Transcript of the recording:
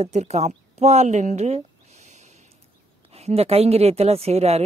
அப்பால் நின்று இந்த கைங்கரியத்தில் செய்கிறாரு.